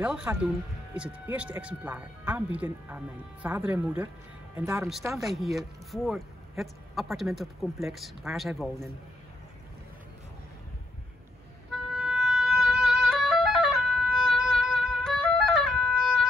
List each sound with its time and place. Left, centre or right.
0.0 s speech: centre
11.9 s music: centre